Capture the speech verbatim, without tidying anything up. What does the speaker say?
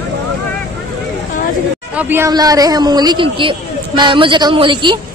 अभी हम ला रहे हैं मूली, क्योंकि मैं मुझे कल मूली की।